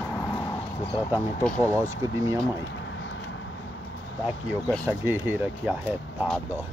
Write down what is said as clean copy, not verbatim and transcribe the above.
O tratamento oncológico de minha mãe. Tá aqui eu com essa guerreira aqui arretada, ó.